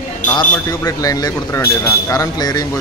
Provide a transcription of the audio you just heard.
Normal tubelight லைன்லேயே கொடுத்துட வேண்டியதுதான். கரண்ட்டில் எரியும் போது.